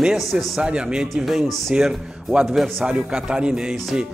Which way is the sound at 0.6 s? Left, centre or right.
Centre.